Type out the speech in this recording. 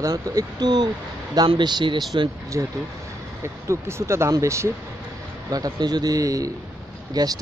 সাধারণত একটু দাম বেশি, রেস্টুরেন্ট যেহেতু একটু কিছুটা দাম বেশি, বাট আপনি যদি গেস্ট।